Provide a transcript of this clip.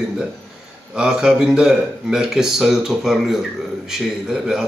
Akabinde merkez sağı toparlıyor şeyiyle ve.